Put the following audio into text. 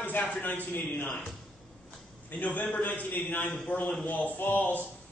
After 1989? In November 1989, the Berlin Wall falls.